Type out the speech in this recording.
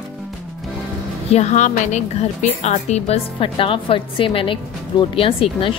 यहाँ मैंने घर पे आती बस फटाफट से मैंने रोटियां सेकना।